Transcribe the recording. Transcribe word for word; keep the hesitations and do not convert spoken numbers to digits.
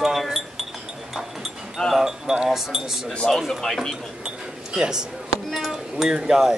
Songs about the awesomeness of life. The song of my people. Yes. Weird guy.